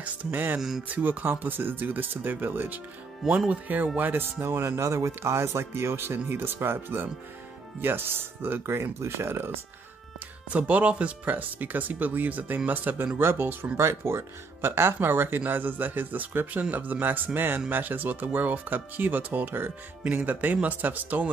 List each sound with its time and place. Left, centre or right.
0.0 s speech: right
0.6 s speech: centre
0.8 s speech: right
4.4 s speech: right
10.5 s speech: right
13.2 s speech: right